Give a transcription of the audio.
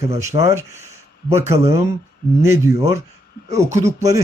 Arkadaşlar bakalım ne diyor? Okudukları.